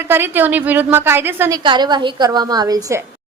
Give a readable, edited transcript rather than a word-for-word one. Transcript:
કરી તેઓની વિરુદ્ધમાં કાયદેસરની કાર્યવાહી કરવામાં આવેલ છે.